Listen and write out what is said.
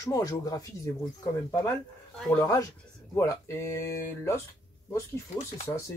En géographie, ils se débrouillent quand même pas mal pour leur âge. Voilà. Et là, ce qu'il faut, c'est ça.